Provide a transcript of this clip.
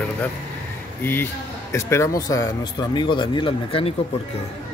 Verdad. Y esperamos a nuestro amigo Daniel, al mecánico, porque